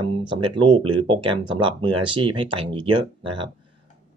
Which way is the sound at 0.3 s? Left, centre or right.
Centre.